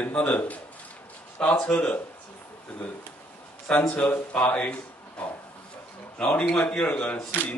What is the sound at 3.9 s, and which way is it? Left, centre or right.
A man's voice, left.